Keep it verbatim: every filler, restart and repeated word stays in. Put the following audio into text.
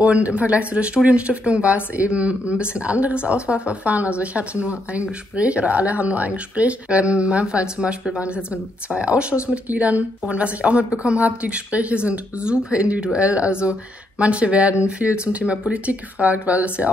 Und im Vergleich zu der Studienstiftung war es eben ein bisschen anderes Auswahlverfahren. Also ich hatte nur ein Gespräch oder alle haben nur ein Gespräch. In meinem Fall zum Beispiel waren es jetzt mit zwei Ausschussmitgliedern. Und was ich auch mitbekommen habe, die Gespräche sind super individuell. Also manche werden viel zum Thema Politik gefragt, weil es ja